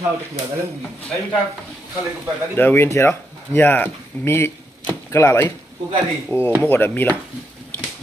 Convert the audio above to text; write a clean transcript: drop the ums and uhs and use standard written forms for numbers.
ဒီးဝံၤထံၣ်နီၤ ညၣ်မံကလးလီၤအံၤ, အိၣ်မ့ၢ်ကဒီးမံလီၤ.